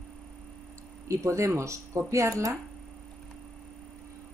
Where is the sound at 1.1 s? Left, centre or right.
Right.